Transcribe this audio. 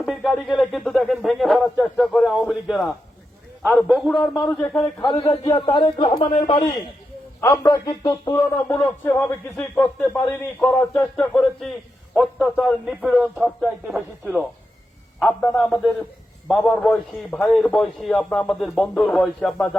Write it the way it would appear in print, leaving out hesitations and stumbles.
গাড়ি গেলে কিন্তু দেখেন ভেঙে ফেলার চেষ্টা করে আওয়ামী লীগেরা। আর বগুড়ার মানুষ এখানে খালেদা জিয়া, তারেক রহমানের বাড়ি, আমরা কিন্তু তুলনামূলক সেভাবে কিছুই করতে পারিনি, করার চেষ্টা করেছি। অত্যাচার নিপীড়ন সবচাইতে বেশি ছিল। আপনারা আমাদের বাবার বয়সী, ভাইয়ের বয়সী, আপনারা আমাদের বন্ধুর বয়সী, আপনারা।